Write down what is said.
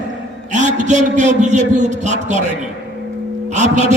একজনকেও BJP উৎখাত করেনি। আপনাদের।